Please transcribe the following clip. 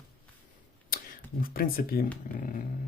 Ну, в принципі,